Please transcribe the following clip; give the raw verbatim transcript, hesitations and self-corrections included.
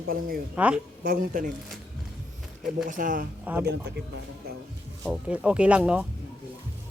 Pa lang ngayon. Ha? Bagong tanim. Kaya bukas na Ah, lagyan ng takip, bagong tao. Okay, okay lang, no? Okay lang.